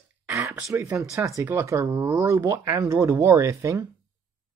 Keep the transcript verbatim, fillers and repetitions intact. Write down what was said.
Absolutely fantastic, like a robot android warrior thing.